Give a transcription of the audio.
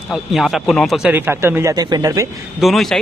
यहाँ पे आपको non functional reflector मिल जाते हैं फेंडर पे दोनों ही साइड।